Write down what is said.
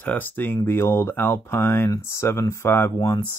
Testing the old Alpine 751.